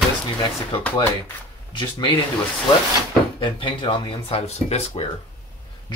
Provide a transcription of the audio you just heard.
This New Mexico clay just made into a slip and painted on the inside of some bisqueware.